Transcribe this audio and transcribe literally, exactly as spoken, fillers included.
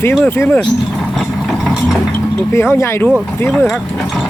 ฝีมือฝีมือ ลูกพี่เขาใหญ่ดูฝีมือครับ